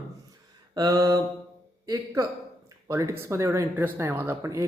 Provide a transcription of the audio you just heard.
एक पॉलिटिक्समध्ये एवढा इंटरेस्ट नाही माझा, पण.